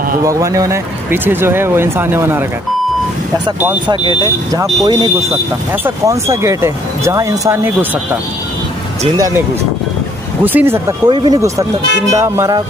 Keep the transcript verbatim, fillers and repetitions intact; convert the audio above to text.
वो भगवान ने बनाया, पीछे जो है वो इंसान ने बना रखा है। ऐसा कौन सा गेट है जहाँ कोई नहीं घुस सकता? ऐसा कौन सा गेट है जहाँ इंसान नहीं घुस सकता? जिंदा नहीं घुस घुस ही नहीं सकता, कोई भी नहीं घुस सकता, जिंदा मरा।